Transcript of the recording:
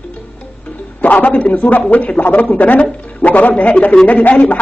فاعتقد ان الصورة وضحت لحضراتكم تماما، وقرار نهائي داخل النادي الأهلي.